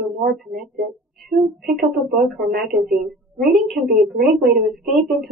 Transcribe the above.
More connected. 2. Pick up a book or magazine. Reading can be a great way to escape into